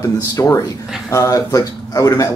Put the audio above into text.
In the story, like I would imagine.